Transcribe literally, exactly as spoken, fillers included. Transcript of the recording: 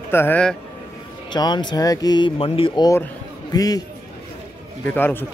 है चांस है कि मंडी और भी बेकार हो सकती।